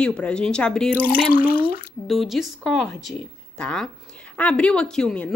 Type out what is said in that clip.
Para a gente abrir o menu do Discord, tá? Abriu aqui o menu.